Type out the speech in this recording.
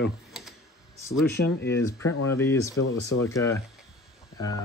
Solution is print one of these, fill it with silica.